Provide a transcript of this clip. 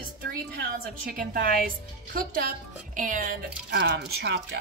3 pounds of chicken thighs cooked up and chopped up.